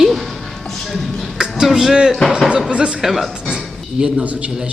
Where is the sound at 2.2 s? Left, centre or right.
Centre.